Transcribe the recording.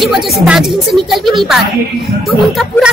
की वजह से दार्जिलिंग से निकल भी नहीं पा रहे, तो उनका पूरा।